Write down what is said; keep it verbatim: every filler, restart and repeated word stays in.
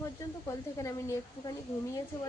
পর্যন্ত কোল থেকে নামিনি, একটুখানি ঘুমিয়েছে।